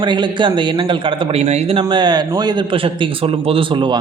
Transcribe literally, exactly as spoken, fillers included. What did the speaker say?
முறைகளுக்கு அந்த எண்ணங்கள் கடத்தப்படுகின்றன. இது நம்ம நோய் எதிர்ப்பு சக்திக்கு சொல்லும் போது சொல்லுவாங்க.